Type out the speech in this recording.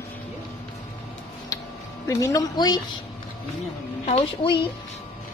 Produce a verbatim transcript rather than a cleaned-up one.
Beli minum, uy. Haus, uy.